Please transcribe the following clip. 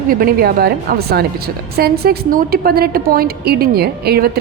വിപണി വ്യാപാരം അവസാനിപ്പിച്ചത്. സെൻസെക്സ് 118 പോയിന്റ് ഇടിഞ്ഞ്.